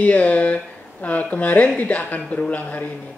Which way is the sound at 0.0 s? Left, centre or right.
Left.